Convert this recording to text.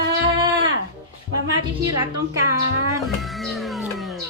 มาม่าที่ที่รักต้องการนี่